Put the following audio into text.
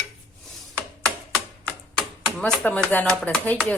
મસ્ત મજાનો આપણે થઈ ગયો.